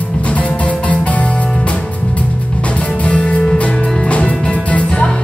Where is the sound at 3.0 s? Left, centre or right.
Left.